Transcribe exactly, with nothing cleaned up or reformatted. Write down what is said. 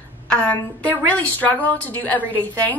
Um, they really struggle to do everyday things.